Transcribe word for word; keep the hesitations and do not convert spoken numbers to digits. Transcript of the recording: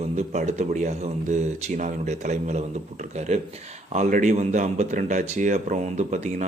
வந்து இப்போ அடுத்தபடியாக வந்து சீனாவினுடைய தலைமையில் வந்து போட்டிருக்காரு. ஆல்ரெடி வந்து ஐம்பத்தி ரெண்டாச்சு. அப்புறம் வந்து பார்த்திங்கன்னா.